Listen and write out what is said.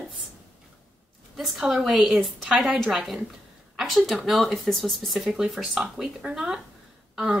This colorway is Tie-Dye Dragon. I actually don't know if this was specifically for Sock Week or not.